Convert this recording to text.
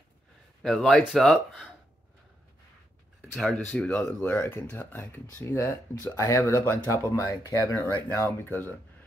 It lights up. It's hard to see with all the glare. I can see that. And so I have it up on top of my cabinet right now because of